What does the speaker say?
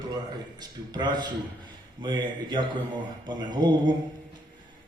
Про співпрацю. Ми дякуємо пане голову.